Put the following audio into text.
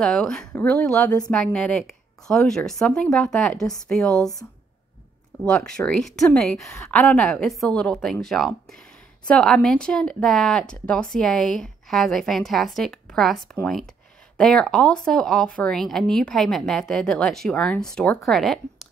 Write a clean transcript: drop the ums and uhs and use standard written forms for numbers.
Also, really love this magnetic closure. Something about that just feels luxury to me. I don't know. It's the little things, y'all. So I mentioned that Dossier has a fantastic price point. They are also offering a new payment method that lets you earn store credit.